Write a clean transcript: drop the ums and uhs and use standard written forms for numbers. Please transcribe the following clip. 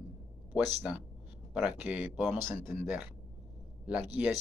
Puesta para que podamos entender la guía.